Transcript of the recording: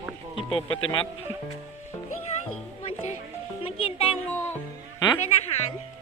ฮิปโปโปเตมัส นี่ไง มันกินแตงโม ฮะ เป็นอาหาร